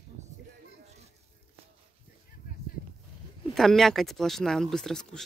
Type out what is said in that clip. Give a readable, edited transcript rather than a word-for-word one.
Там мякоть сплошная, он быстро скушает.